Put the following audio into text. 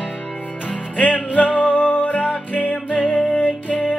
And Lord, I can't make it.